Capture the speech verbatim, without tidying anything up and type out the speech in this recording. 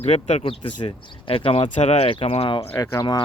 গ্রেপ্তার করতেছে একামা ছাড়া, একামা একামা।